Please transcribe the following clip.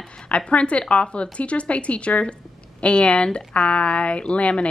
I printed off of Teachers Pay Teacher and I laminated.